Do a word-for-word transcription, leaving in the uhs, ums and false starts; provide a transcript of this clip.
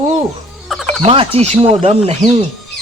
માચીસમો દમ નહીં.